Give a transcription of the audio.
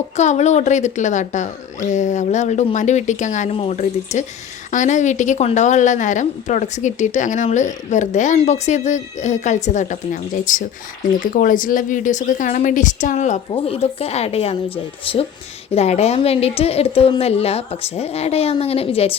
ഒക്കെ അവൾ ഓർഡർ ചെയ്തിട്ടുള്ളതാട്ടോ. അവൾ അവളുടെ ഉമ്മാന്റെ വീട്ടിലേക്ക് എങ്ങാനും ഓർഡർ ചെയ്തിട്ട് അങ്ങനെ വീട്ടിലേക്ക് കൊണ്ടുപോകാനുള്ള നേരം പ്രോഡക്റ്റ്സ് കിട്ടിയിട്ട് അങ്ങനെ നമ്മൾ വെറുതെ അൺബോക്സ് ചെയ്ത് കളിച്ചതാട്ടോ. അപ്പോൾ ഞാൻ വിചാരിച്ചു നിങ്ങൾക്ക് കോളേജിലുള്ള വീഡിയോസൊക്കെ കാണാൻ വേണ്ടി ഇഷ്ടമാണല്ലോ, അപ്പോൾ ഇതൊക്കെ ആഡ് ചെയ്യാമെന്ന് വിചാരിച്ചു. ഇത് ആഡ് ചെയ്യാൻ വേണ്ടിയിട്ട് എടുത്തതൊന്നുമല്ല, പക്ഷേ ആഡ് ചെയ്യാമെന്ന് അങ്ങനെ വിചാരിച്ചു.